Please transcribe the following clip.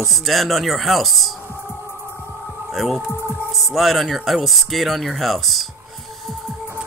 Stand on your house. I will slide on your... I will skate on your house.